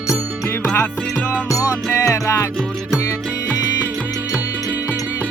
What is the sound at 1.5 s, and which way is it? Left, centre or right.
Music, left.